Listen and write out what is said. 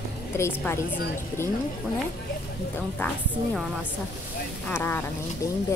Três parezinhos de brinco, né? Então tá assim, ó, a nossa arara, né? Bem